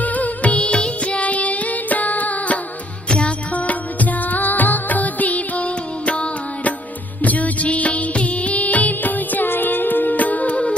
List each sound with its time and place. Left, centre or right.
0.0 s music: left
3.1 s music: left
3.5 s music of bollywood: left
7.2 s music: left